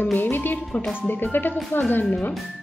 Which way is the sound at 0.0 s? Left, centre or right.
Left.